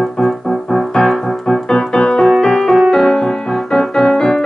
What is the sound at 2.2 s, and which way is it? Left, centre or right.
Music, centre.